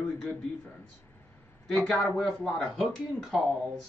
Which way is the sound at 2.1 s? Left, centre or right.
Centre.